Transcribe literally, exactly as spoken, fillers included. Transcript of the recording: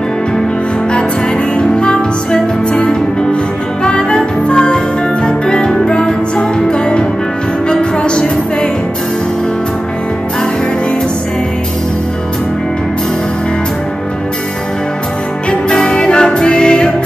A tiny house with tin, and by the fire flickering bronze and gold across your face, I heard you say, it may not be.